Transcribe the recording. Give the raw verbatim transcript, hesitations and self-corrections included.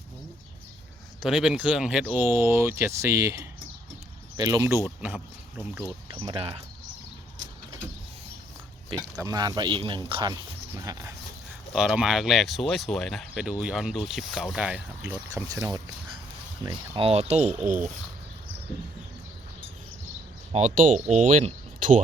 ตัวนี้เป็นเครื่อง เอช โอ เจ็ด ซี เป็นลมดูดนะครับ ลมดูดธรรมดา ปิดตำนานไปอีกหนึ่งคันนะฮะ ตอนเรามาแรกๆสวยๆนะ ไปดูย้อนดูคลิปเก่าได้ครับรถคำชะโนด นี่ออโต้โอ ออโต้โอเว่นทัว